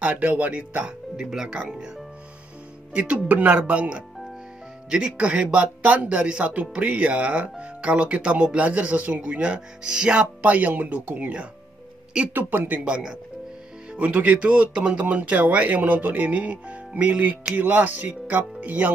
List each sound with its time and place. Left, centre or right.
0.0 s speech: right
1.1 s speech: centre
2.9 s speech: right
12.9 s speech: centre
13.9 s speech: right